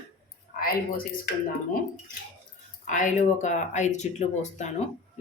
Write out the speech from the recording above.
Oil పోసేసుకుందాము. Oil ఒక 5 చిట్లు పోస్తాను.